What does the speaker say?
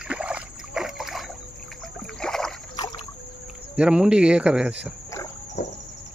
जरा मुंडी ये कर रे सर।